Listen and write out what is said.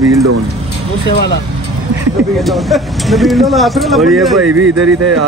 Nabeel don. मूसे वाला। और ये भाई भी इधर ही थे।